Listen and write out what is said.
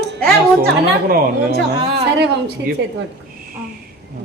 సరే వంశీ, చేతి పట్టుకో.